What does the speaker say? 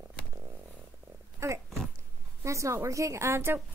Okay, that's not working. So.